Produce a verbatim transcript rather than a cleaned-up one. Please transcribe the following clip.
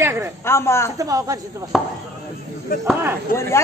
ஆமா. சித்தப்பா உட்காரு சித்தப்பா. ஒரு.